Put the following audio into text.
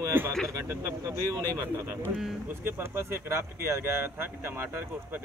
हुए हैं 72 घंटे तब कभी वो नहीं मरता था। उसके पर्पज से ग्राफ्ट किया गया था कि टमाटर को उस पर।